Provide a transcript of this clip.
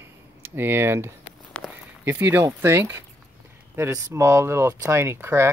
And if you don't think that a small little tiny crack